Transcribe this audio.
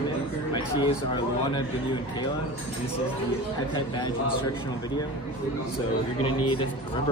My TAs are Luana, Bindu, and Kayla. And this is the Pipette Badge instructional video. So you're gonna need a rubber